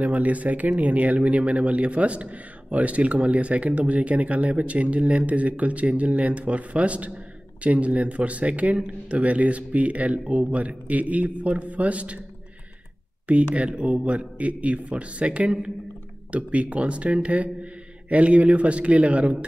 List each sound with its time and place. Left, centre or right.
0.0 s speech: right
13.3 s speech: right